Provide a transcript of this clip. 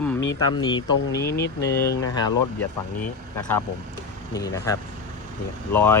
มีตำหนิตรงนี้นิดนึงนะฮะรถเบียดฝั่งนี้นะครับผม นี่นะครับ นี่รอย